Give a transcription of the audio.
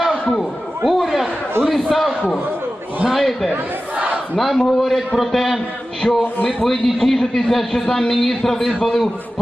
Уряд у відставку! Знаєте, нам говорять про те, що ми повинні тішитися, що замміністра визволив.